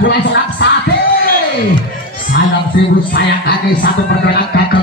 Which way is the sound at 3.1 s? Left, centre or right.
Left.